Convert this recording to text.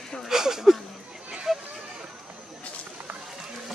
ចូលទៅបាន។